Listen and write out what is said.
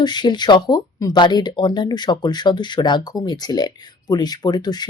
শীল সহ বাড়ির অন্যান্য সকল সদস্যরা ঘুমিয়েছিলেন। পুলিশ পরিতোষ।